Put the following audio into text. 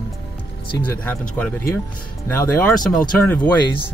It seems it happens quite a bit here. Now, there are some alternative ways.